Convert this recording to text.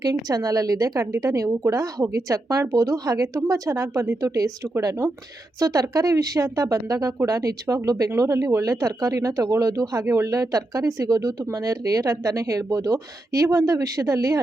Cooking ಚಾನಲಲ್ಲಿದೆ, ಖಂಡಿತ ನೀವು ಕೂಡ ಹೋಗಿ ಚೆಕ್ ಮಾಡ್ಬೋದು. ಹಾಗೆ ತುಂಬ ಚೆನ್ನಾಗಿ ಬಂದಿತ್ತು ಟೇಸ್ಟು ಕೂಡ. ಸೊ ತರಕಾರಿ ವಿಷಯ ಅಂತ ಬಂದಾಗ ಕೂಡ ನಿಜವಾಗ್ಲೂ ಬೆಂಗಳೂರಲ್ಲಿ ಒಳ್ಳೆ ತರಕಾರಿನ ತಗೊಳ್ಳೋದು ಹಾಗೆ ಒಳ್ಳೆ ತರಕಾರಿ ಸಿಗೋದು ತುಂಬಾ ರೇರ್ ಅಂತಲೇ ಹೇಳ್ಬೋದು. ಈ ಒಂದು ವಿಷಯದಲ್ಲಿ.